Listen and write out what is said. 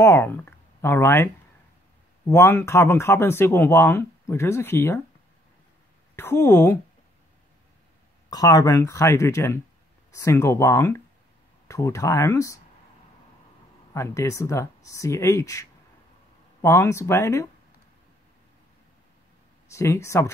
Formed, all right? One carbon-carbon single bond, which is here, two carbon-hydrogen single bond, two times, and this is the CH bonds value. See,